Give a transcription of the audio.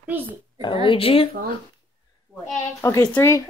Ouija. Okay, 3.